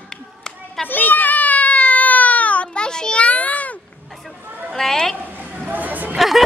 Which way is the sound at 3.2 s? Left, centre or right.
Left.